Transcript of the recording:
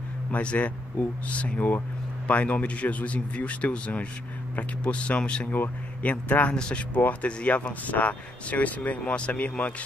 mas é o Senhor. Pai, em nome de Jesus, envia os teus anjos para que possamos, Senhor, entrar nessas portas e avançar. Senhor, esse meu irmão, essa minha irmã que